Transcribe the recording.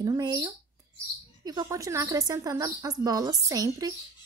No meio. E vou continuar acrescentando as bolas sempre.